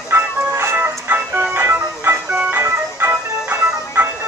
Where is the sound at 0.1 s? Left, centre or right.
Right.